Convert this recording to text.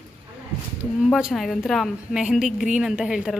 ತುಂಬ ಚೆನ್ನಾಗಿದೆ. ಒಂಥರ ಮೆಹಂದಿ ಗ್ರೀನ್ ಅಂತ ಹೇಳ್ತಾರಲ್ಲ.